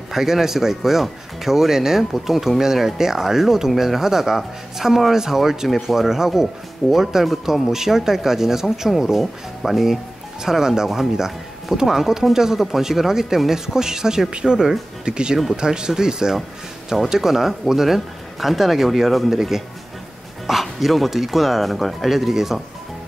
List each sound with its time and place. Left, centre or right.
0.1 s speech: centre
20.5 s bow-wow: centre
20.8 s speech: centre